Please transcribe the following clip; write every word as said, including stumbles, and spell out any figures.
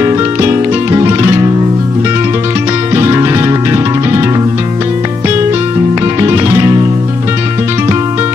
(no speech)